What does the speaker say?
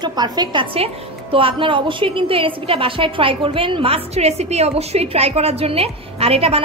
Perfect আছে। তো আপনারা অবশ্যই কিন্তু এই রেসিপিটা বাসায় ট্রাই করবেন, মাস্ট রেসিপি অবশ্যই ট্রাই করার জন্য। আর এটা।